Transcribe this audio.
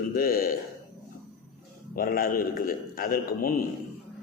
வரலாறு இருக்குது. அதற்கு முன்.